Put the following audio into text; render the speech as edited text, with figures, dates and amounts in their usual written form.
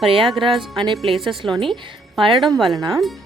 ప్రయాగ్రాజ్ అనే ప్లేసెస్లోని పడడం వలన.